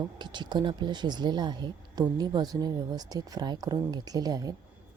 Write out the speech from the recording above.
की चिकन आपलं शिजलेलं आहे, दोन्ही बाजूने व्यवस्थित फ्राय करून घेतलेले आहेत.